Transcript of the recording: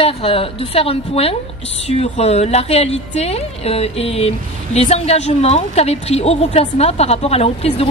De faire un point sur la réalité et les engagements qu'avait pris Europlasma par rapport à la reprise de